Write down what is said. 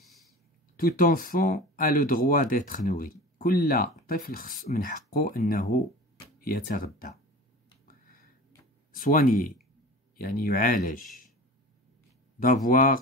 Tout enfant a le droit d'être nourri. كل طفل من حقه أنه يتغذى. Soigné يعني يعالج. D'avoir.